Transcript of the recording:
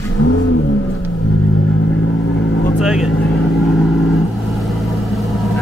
We'll take it.